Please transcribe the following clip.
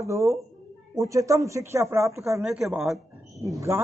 उच्चतम शिक्षा प्राप्त करने के बाद।